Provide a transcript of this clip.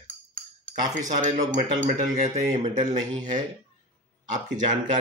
काफ़ी सारे लोग मेटल मेटल कहते हैं, ये मेटल नहीं है। आपकी जानकारी।